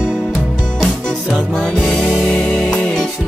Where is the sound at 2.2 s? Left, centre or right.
Centre.